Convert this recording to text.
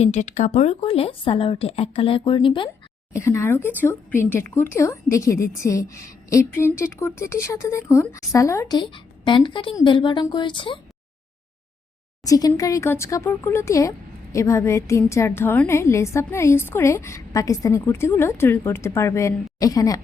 Printed কাপড় করলে সালোয়ারটি এক কালার করে নেবেন। এখানে আরও কিছু প্রিন্টেড কুর্তিও দেখিয়ে দিচ্ছি। এই প্রিন্টেড কুর্তিটির সাথে দেখুন সালোয়ারটি pant cutting bell bottom করেছে। চিকেন কারি গজ কাপড়গুলো দিয়ে এভাবে 3-4 ধরনের লেস আপনারা ইউজ করে পাকিস্তানি কুর্তিগুলো তৈরি করতে পারবেন। এখানে।